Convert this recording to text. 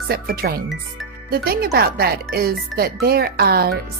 Except for trains. The thing about that is that there are